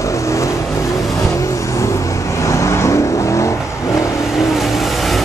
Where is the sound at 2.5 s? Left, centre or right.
Left.